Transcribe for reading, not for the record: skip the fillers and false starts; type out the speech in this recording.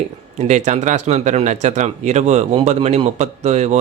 இன்றைய சந்திராஷ்டமம் பெறும் நட்சத்திரம் இரவு 9 மணி 31